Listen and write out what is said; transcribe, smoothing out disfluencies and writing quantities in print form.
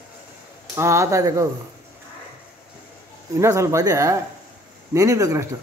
ಹಾಂ, ಆತಾಯ್ತು. ಇನ್ನೂ ಸ್ವಲ್ಪ ಇದೆ, ನೆನಿಬೇಕ್ರಷ್ಟು.